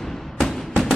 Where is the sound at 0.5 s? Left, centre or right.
Centre.